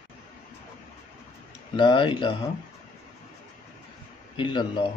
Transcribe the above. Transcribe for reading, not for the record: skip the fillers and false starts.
লা ইলাহা ইল্লাল্লাহ।